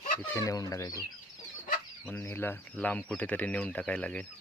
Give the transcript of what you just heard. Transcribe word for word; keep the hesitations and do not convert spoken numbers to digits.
तिथे नेऊन टाकायचे. म्हणून हिला लांब कुठेतरी नेऊन टाकायला लागेल.